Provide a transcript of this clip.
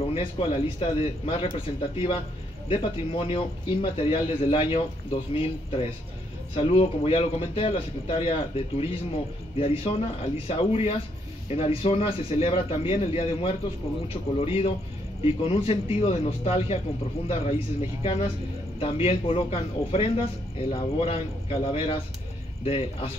UNESCO a la lista más representativa de patrimonio inmaterial desde el año 2003. Saludo, como ya lo comenté, a la secretaria de Turismo de Arizona, Alisa Urias. En Arizona se celebra también el Día de Muertos con mucho colorido y con un sentido de nostalgia con profundas raíces mexicanas. También colocan ofrendas, elaboran calaveras de azúcar.